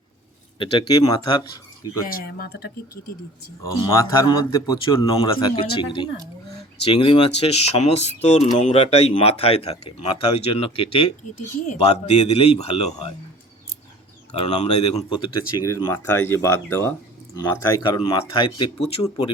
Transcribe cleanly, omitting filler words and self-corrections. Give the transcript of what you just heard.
এটা কি মাথার কি করছে? হ্যাঁ, মাথাটাকে কেটে দিচ্ছি। ও, মাথার মধ্যে প্রচুর নোংরা থাকে চিংড়ি। চিংড়ি মাছের সমস্ত নোংরাটাই মাথায় থাকে, মাথা ওই জন্য কেটে কেটে দিয়ে বাদ দিয়ে দিলেই ভালো হয়। কারণ আমরা এই দেখুন প্রত্যেকটা চিংড়ির মাথায় যে বাদ দেওয়া মাথায়, কারণ মাথায়তে প্রচুর পরিমাণে।